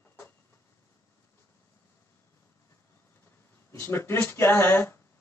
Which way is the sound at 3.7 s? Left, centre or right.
Left.